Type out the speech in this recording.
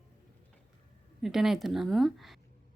Return అవుతున్నాము.